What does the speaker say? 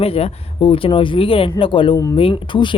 မဲ့ကျဟိုကျွန်တော်ရွေးခဲ့တဲ့နှစ်ကွက်လုံး main အထူးရှ